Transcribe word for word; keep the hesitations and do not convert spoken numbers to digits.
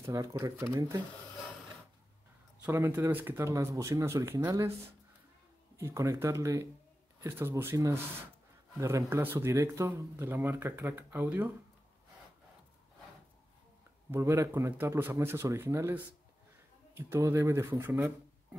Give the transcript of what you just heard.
Instalar correctamente. Solamente debes quitar las bocinas originales y conectarle estas bocinas de reemplazo directo de la marca Crack Audio. Volver a conectar los arneses originales y todo debe de funcionar.